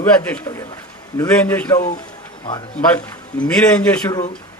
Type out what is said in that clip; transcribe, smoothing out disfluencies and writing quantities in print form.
నువ్వే అది చేసినావు. ఇలా నువ్వేం చేసినావు? మరి మీరేం చేసిర్రు?